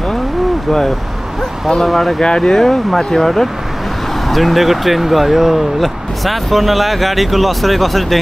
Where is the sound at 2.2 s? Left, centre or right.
Left; by 8.1 s centre.